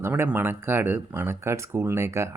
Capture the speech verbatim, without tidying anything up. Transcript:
നമ്മുടെ മണക്കാട് മണക്കാട് സ്കൂളിനേക്കാൾ.